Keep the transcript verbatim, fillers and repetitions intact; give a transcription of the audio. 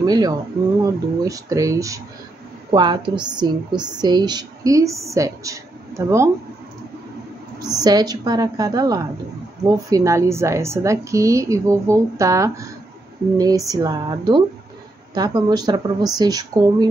Melhor. Uma, duas, três, quatro, cinco, seis e sete, tá bom? Sete para cada lado. Vou finalizar essa daqui e vou voltar nesse lado, tá? Pra mostrar pra vocês como